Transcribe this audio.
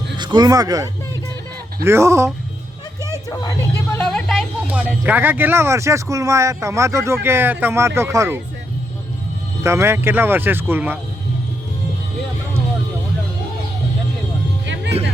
સ્કૂલમાં ગયો લ્યો. ક્યાંય જોવાની કે બોલ, હવે ટાઈમ મળે છે. કાકા, કેટલા વર્ષે સ્કૂલમાં આવ્યા? તમારે તો જો કે તમારે તો ખરું. તમે કેટલા વર્ષે સ્કૂલમાં? એમને.